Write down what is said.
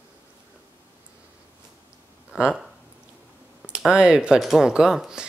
Ah, et pas de peau encore.